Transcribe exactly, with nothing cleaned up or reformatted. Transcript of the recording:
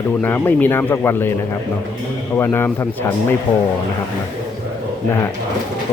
ดูน้ำไม่มีน้ำสักวันเลยนะครับเนาะเพราะว่าน้ำท่านฉันไม่พอนะครับนะ นะฮะ